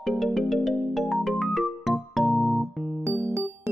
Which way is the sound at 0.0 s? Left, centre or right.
Centre.